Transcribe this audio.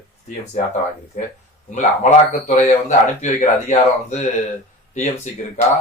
TMC ஆட்டம் வாங்கியிருக்கு. உண்மையில அமலாக்கத்துறையை வந்து அனுப்பி வைக்கிற அதிகாரம் வந்து டிஎம்சிக்கு இருக்கா?